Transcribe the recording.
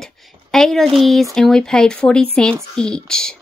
8 of these and we paid 40 cents each.